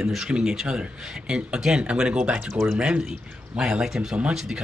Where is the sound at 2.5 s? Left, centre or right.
Centre.